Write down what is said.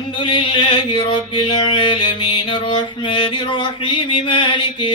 الحمد لله رب العالمين الرحمن الرحيم مالك.